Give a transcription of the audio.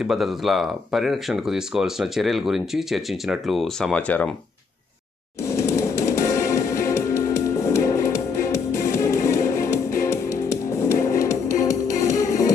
భద్రతల పరిరక్షణకు తీసుకోవాల్సిన చర్యల గురించి చర్చించినట్లు సమాచారం.